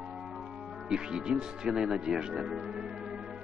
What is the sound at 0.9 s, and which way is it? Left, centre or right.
Speech, centre.